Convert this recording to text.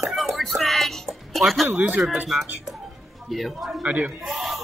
Forward smash! Oh, I play loser of this match. You do? I do.